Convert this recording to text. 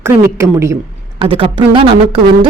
ஆக்கிரமிக்க முடியும். அதுக்கப்புறம் தான் நமக்கு வந்து